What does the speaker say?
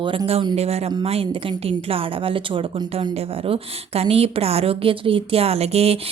దూరంగా ఉండేవారమ్మ. ఎందుకంటే ఇంట్లో ఆడవాళ్ళు చూడకుండా ఉండేవారు. కానీ ఇప్పుడు ఆరోగ్య రీత్యా అలాగే.